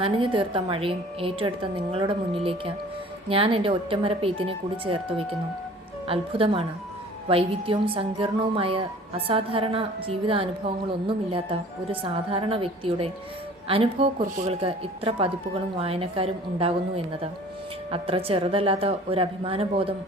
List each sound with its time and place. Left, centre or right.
0.0 s speech: right